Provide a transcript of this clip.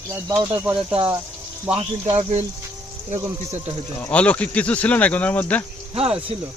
রাত 12টার পরে একটা মাহফিল টাহফিল এরকম কিছু একটা হতো। অলৌকিক কিছু ছিল নাকি ওনার মধ্যে? হ্যাঁ ছিল।